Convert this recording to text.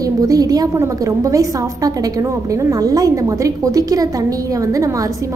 போது இடியாப்பம் நமக்கு ரொம்பவே சாஃப்டாக கிடைக்கணும் அப்படின்னா நல்லா இந்த மாதிரி கொதிக்கிற தண்ணியை வந்து நம்ம அரிசி